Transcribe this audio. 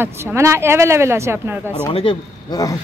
আচ্ছা, মানে অ্যাভেলেবেল আছে আপনার কাছে। আর অনেকে।